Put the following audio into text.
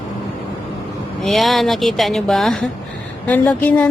Ayan, nakita nyo ba? Ang laki na.